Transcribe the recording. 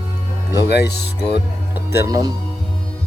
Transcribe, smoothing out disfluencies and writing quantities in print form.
Hello guys, good afternoon.